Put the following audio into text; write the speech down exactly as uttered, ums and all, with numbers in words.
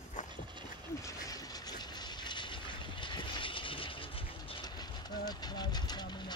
Third place coming.